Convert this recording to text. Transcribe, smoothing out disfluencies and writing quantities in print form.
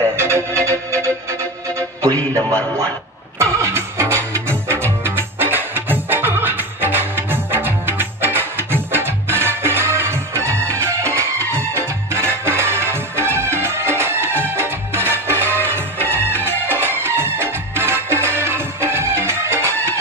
Coolie number 1.